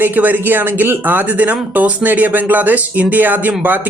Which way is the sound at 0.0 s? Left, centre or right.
Right.